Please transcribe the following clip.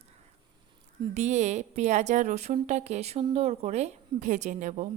দিয়ে পেঁয়াজ আর রসুনটাকে সুন্দর করে ভেজে নেব।